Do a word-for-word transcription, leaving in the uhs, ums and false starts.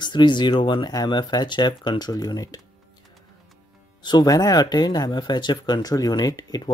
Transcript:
three zero one M F H F control unit. So when I attained M F H F control unit, it